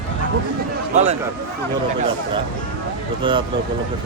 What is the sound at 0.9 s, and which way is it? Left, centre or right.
Speech, centre.